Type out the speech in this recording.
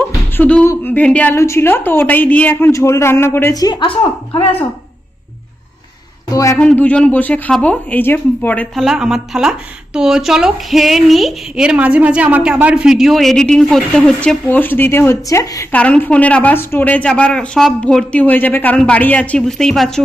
শুধু ভেন্ডি আলু ছিল, তো ওটাই দিয়ে এখন ঝোল রান্না করেছি। আসো খাবে, আসো। তো এখন দুজন বসে খাবো। এই যে বরের থালা, আমার থালা। তো চলো খেয়ে নিই। এর মাঝে মাঝে আমাকে আবার ভিডিও এডিটিং করতে হচ্ছে, পোস্ট দিতে হচ্ছে, কারণ ফোনের আবার স্টোরেজ আবার সব ভর্তি হয়ে যাবে, কারণ বাড়ি আছি বুঝতেই পারছো।